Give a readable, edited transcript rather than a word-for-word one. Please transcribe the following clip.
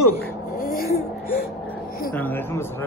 No, déjame cerrar.